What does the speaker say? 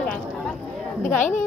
दिखाई नहीं।